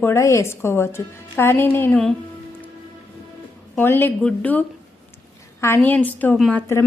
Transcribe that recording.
కూడా వేసుకోవచ్చు. కానీ నేను ఓన్లీ గుడ్డు ఆనియన్స్తో మాత్రమే.